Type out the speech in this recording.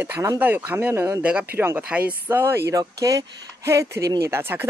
다남다육 가면은 내가 필요한 거 다 있어. 이렇게 해드립니다. 자, 그